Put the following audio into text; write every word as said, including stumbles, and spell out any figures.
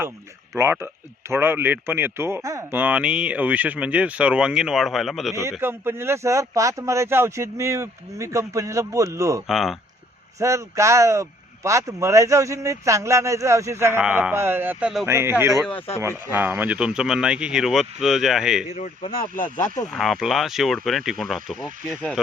म्हणलं. प्लॉट थोडा लेट पण येतो हा. आणि विशेष म्हणजे सर्वांगीण वाढ व्हायला मदत मी होते. कंपनीला सर पात मारायचं औषध मी मी कंपनीला बोललो, हा सर का पात मरायचं औषध नाही, चांगलं आणायचं औषध सांगा मला. पा- आता लवकर काढायला नाही, हिरवट तुम्हाला असा अपेक्षा आहे. हा म्हणजे तुमचं म्हणणं आहे की हिरवत जे आहे हिरवटपणा आपला जातच. हा आपला शेवटपर्यंत टिकून राहतो. Okay sir.